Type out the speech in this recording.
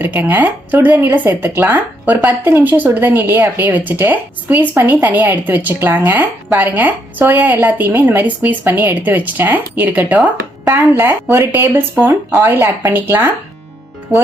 இருக்கேங்க. சுடுதண்ணியில சேர்த்துக்கலாம். ஒரு 10 நிமிஷம் சுடுதண்ணிலேயே அப்படியே வச்சுட்டு ஸ்குவீஸ் பண்ணி தனியா எடுத்து வச்சுக்கலாங்க. பாருங்க, சோயா எல்லாத்தையுமே இந்த மாதிரி ஸ்குவீஸ் பண்ணி எடுத்து வச்சுட்டேன். இருக்கட்டும். பேன்ல ஒரு table spoon oil add பண்ணிக்கலாம்.